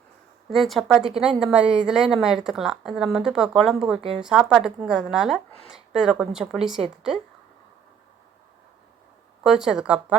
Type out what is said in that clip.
இதே சப்பாத்திக்குன்னா இந்த மாதிரி இதிலே நம்ம எடுத்துக்கலாம். இது நம்ம வந்து இப்போ குழம்பு வைக்க சாப்பாட்டுக்குங்கிறதுனால இப்போ இதில் கொஞ்சம் புளி சேர்த்துட்டு கொதிச்சதுக்கப்புறம்.